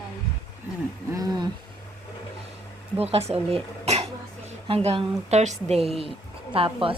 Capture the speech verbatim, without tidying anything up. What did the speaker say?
Mm-mm. Bukas uli. Hanggang Thursday. Tapos,